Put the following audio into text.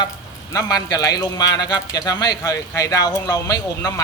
น้ำมันจะไหลลงมานะครับ จะทำให้ไข่ดาวของเราไม่อมน้ำมัน